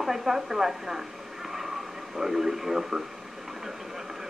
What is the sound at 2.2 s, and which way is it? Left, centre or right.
Speech, centre.